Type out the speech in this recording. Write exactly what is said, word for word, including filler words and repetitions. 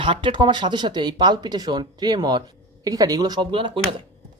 Heart rate কমার সাথে সাথে এই palpitation, tremor, tachycardia এগুলো সবগুলো না কমে যায়।